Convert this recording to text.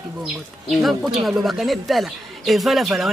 Bongo te. Nga kutu nalobaka ne tala evalavala.